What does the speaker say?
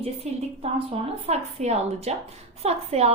İyice sildikten sonra saksıya alacağım. Saksıya